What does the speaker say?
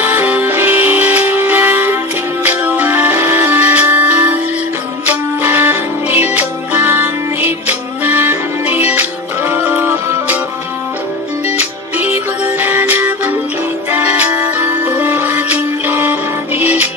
Nating dalawa ang panganib, panganib, panganib, oh. Ipaglalaban kita, o aking.